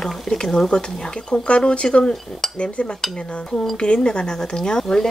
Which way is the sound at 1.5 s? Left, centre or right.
Left.